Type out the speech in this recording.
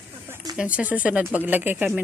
Yan sa susunod, maglagay kami.